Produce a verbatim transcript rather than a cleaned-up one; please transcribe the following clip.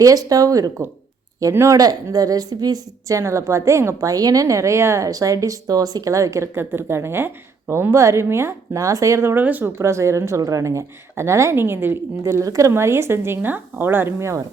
டேஸ்ட்டாகவும் இருக்கும். என்னோடய இந்த ரெசிபிஸ் சேனலை பார்த்து எங்கள் பையனே நிறையா சைட் டிஷ் தோசைக்கெல்லாம் வைக்கிறதுக்கு கற்றுருக்கானுங்க. ரொம்ப அருமையாக நான் செய்கிறத விடவே சூப்பராக செய்கிறேன்னு சொல்கிறானுங்க. அதனால் நீங்கள் இந்த இதில் இருக்கிற மாதிரியே செஞ்சிங்கன்னா அவ்வளோ அருமையாக வரும்.